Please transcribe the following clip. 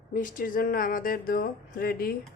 মিষ্টির জন্য আমাদের do ready.